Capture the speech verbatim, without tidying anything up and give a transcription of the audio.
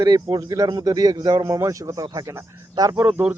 এই পোস্টগুলোর মধ্যে রিয়েক্ট দেওয়ার মানসিকতা থাকে না। তারপরও ধৈর্য।